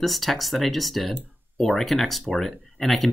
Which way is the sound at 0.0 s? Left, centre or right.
Centre.